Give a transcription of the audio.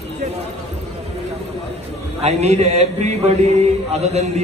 I need everybody other than the